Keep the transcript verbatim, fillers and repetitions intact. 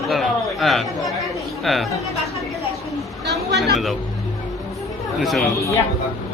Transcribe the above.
হ্যাঁ হ্যাঁ, নেমে যাও, নিচে নামো।